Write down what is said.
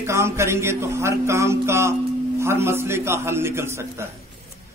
काम करेंगे तो हर काम का, हर मसले का हल निकल सकता है।